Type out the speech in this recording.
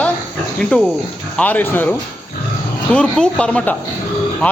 Into 6 వేసినారు. తూర్పు పరమట.